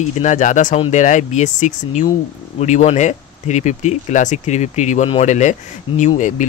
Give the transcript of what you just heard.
इतना ज़्यादा साउंड दे रहा है। BS6 new ribbon है, 350 classic 350 ribbon model है, न्यू।